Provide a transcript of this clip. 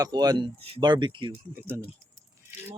Kuan, barbecue. Ito na.